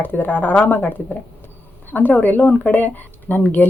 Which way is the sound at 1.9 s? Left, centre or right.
Left.